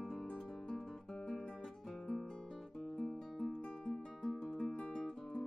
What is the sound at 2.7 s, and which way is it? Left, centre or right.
Music, centre.